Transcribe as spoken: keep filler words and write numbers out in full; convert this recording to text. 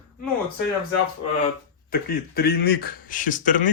Ну, це я взяв е, такий трійник-шестерник.